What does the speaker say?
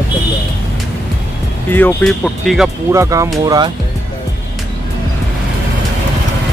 POP putty का पूरा काम हो रहा है।